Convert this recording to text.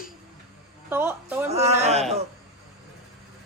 โต๊ะโต๊ะบนพื้นนะ โต๊ะ